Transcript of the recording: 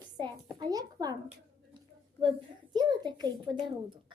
Все. А як вам? Ви б хотіли такий подарунок?